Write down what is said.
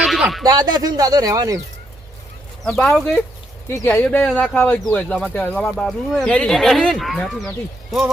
દાદા છે ને દાદો રહેવા નહીં. બાવ ગઈ કે કેરીઓ બે ના ખાવાય ગયું એટલે આમાં કે અમારા બાપનું એમ. કેરી મેઠી. નથી નથી. તો.